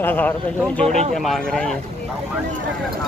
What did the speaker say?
हज़ार रुपये जो जोड़ी के मांग रहे हैं।